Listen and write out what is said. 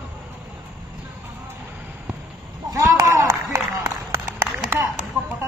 शाबाश। देखा, उनको पता।